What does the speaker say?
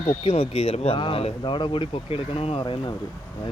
പൊക്കി നോക്കി, ചിലപ്പോൾ വന്നാലോ. ഇതോടെ കൂടി പൊക്കി എടുക്കണമെന്ന് പറയുന്നവര്.